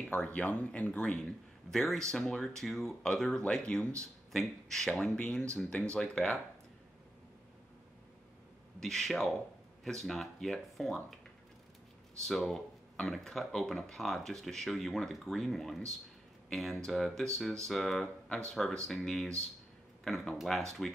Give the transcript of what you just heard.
Are young and green, very similar to other legumes, think shelling beans and things like that. The shell has not yet formed. So I'm going to cut open a pod just to show you one of the green ones. And this is, I was harvesting these kind of in the last week.